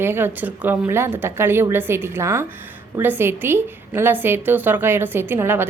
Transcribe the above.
வேக வச்சுருக்கோம்ல அந்த தக்காளியை உள்ளே சேர்த்திக்கலாம். உள்ளே சேர்த்தி நல்லா சேர்த்து சொரக்காயோட சேர்த்து நல்லா.